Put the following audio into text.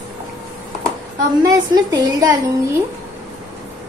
अब मैं इसमें तेल डालूंगी।